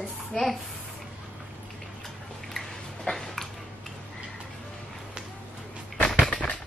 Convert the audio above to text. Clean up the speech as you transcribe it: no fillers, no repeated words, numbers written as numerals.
This.